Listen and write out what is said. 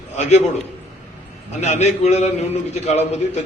आगे बढो. आणि अनेक वेळेला निवडणुकीच्या काळामध्ये.